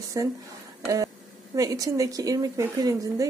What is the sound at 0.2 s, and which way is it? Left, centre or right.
A woman's voice, right.